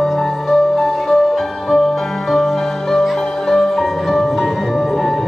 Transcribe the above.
(no speech)